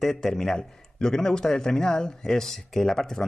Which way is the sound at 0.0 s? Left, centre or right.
Centre.